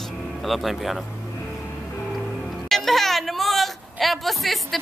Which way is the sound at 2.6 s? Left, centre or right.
Centre.